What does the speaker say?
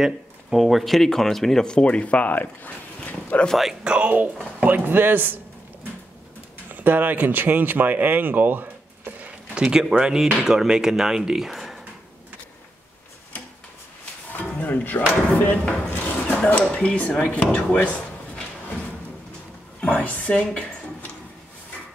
Well, we're kitty corners, we need a 45. But if I go like this, then I can change my angle to get where I need to go to make a 90. I'm gonna dry fit another piece and I can twist my sink.